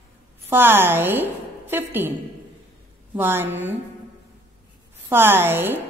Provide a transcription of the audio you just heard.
5, 15. 1, 5.